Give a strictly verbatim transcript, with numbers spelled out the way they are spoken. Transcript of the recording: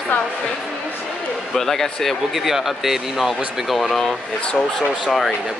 But like I said, we'll give you an update, you know, what's been going on. It's so, so sorry that